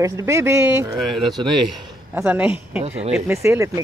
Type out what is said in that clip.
Where's the baby? All right, that's an A. That's an A. That's an A. Let me see, let me.